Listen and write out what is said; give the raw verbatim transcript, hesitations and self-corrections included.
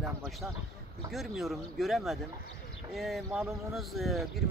Başta görmüyorum, göremedim. E, malumunuz e, bir